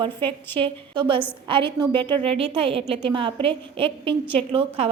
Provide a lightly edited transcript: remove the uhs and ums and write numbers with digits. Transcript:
Perfect છે. તો બસ આ રીતનું બેટર રેડી થાય એટલે તેમાં આપણે 1 પિંચ જેટલો ખાવા.